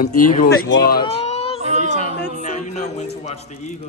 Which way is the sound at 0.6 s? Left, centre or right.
Left.